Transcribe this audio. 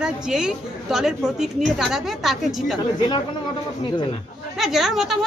যেই দলের প্রতীক নিয়ে দাঁড়াবে তাকে জিতাবে। জেলার কোনো মতামত নিচ্ছে না? না, জেলার মতামত।